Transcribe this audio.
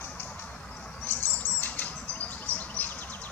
(no speech)